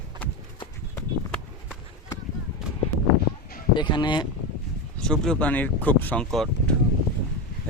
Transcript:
এখানে সুপ্রিয় পানির খুব সংকট।